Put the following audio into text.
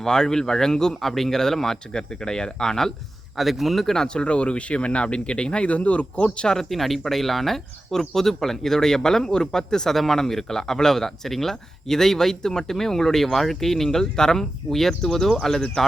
வாழ்வில் வழங்கும் அப்படிங்கிறதுல மாற்றுக்கிறது கிடையாது. ஆனால் அதுக்கு முன்னுக்கு நான் சொல்கிற ஒரு விஷயம் என்ன அப்படின்னு கேட்டிங்கன்னா, இது வந்து ஒரு கோச்சாரத்தின் அடிப்படையிலான ஒரு பொது பலன். இதோடைய பலம் ஒரு 10% இருக்கலாம், அவ்வளவுதான். சரிங்களா? இதை வைத்து மட்டுமே உங்களுடைய வாழ்க்கையை நீங்கள் தரம் உயர்த்துவதோ அல்லது